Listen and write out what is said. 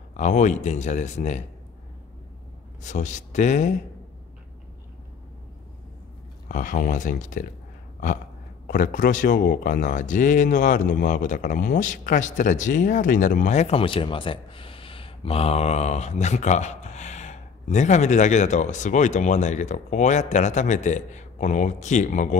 青い電車ですね。そして、あ、阪和線来てる。あ、これ黒潮号かな。JNR のマークだから、もしかしたら JR になる前かもしれません。まあ、なんか、ネガ見るだけだとすごいと思わないけど、こうやって改めて、この大きい、まあ、